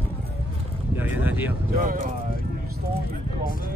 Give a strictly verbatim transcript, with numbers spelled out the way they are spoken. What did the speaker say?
Il n'y a rien à dire.